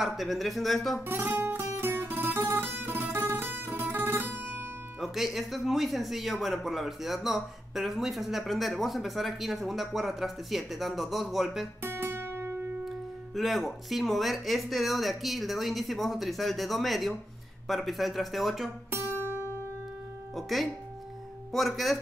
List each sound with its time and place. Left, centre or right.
0.0 s speech: centre
1.0 s guitar: right
5.0 s speech: centre
11.8 s guitar: right
12.8 s speech: centre
20.3 s speech: centre